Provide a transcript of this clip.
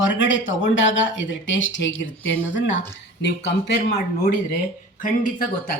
ಹೊರಗಡೆ ತೊಗೊಂಡಾಗ ಇದರ ಟೇಸ್ಟ್ ಹೇಗಿರುತ್ತೆ ಅನ್ನೋದನ್ನು ನೀವು ಕಂಪೇರ್ ಮಾಡಿ ನೋಡಿದರೆ ಖಂಡಿತ ಗೊತ್ತಾಗುತ್ತೆ.